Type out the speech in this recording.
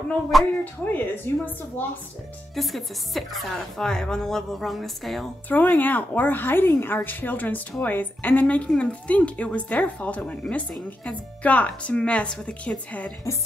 Know where your toy is. You must have lost it. This gets a 6 out of 5 on the level of wrongness scale. Throwing out or hiding our children's toys and then making them think it was their fault it went missing has got to mess with a kid's head,